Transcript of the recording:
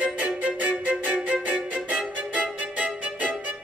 (no speech)